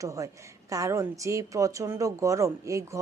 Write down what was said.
হয়, কারণ যেই প্রচণ্ড গরম, এই।